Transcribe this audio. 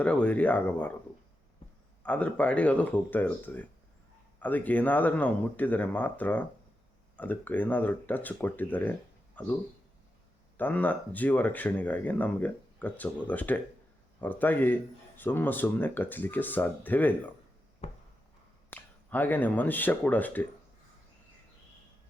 ವೈರಿ ಆಗಬಾರದು. ಅದ್ರ ಪಾಡಿಗೆ ಅದು ಹೋಗ್ತಾ ಇರುತ್ತದೆ. ಅದಕ್ಕೆ ಏನಾದರೂ ನಾವು ಮುಟ್ಟಿದರೆ ಮಾತ್ರ, ಅದಕ್ಕೆ ಏನಾದರೂ ಟಚ್ ಕೊಟ್ಟಿದ್ದರೆ ಅದು ತನ್ನ ಜೀವ ರಕ್ಷಣೆಗಾಗಿ ನಮಗೆ ಕಚ್ಚಬಹುದು ಅಷ್ಟೇ ಹೊರತಾಗಿ ಸುಮ್ಮ ಸುಮ್ಮನೆ ಕಚ್ಚಲಿಕ್ಕೆ ಸಾಧ್ಯವೇ ಇಲ್ಲ. ಹಾಗೆಯೇ ಮನುಷ್ಯ ಕೂಡ ಅಷ್ಟೇ.